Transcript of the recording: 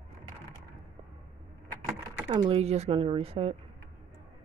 I'm literally just going to reset.